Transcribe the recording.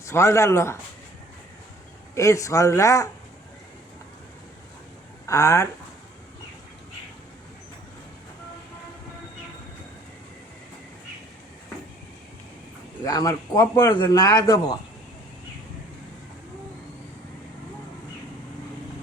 সলদা লোহা, এই সলদা আর আমার কপড় না দেব।